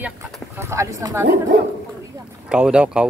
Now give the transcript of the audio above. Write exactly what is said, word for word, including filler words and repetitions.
Kakaalis lang namin. Puro iyak. Cow daw, cow.